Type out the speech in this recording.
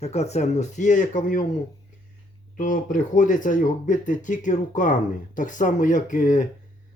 Така цінність є, яка в ньому, то приходиться його бити тільки руками. Так само, як і.